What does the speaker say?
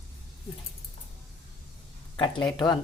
Cutlet.